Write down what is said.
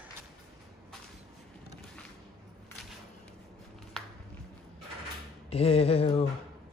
Ew.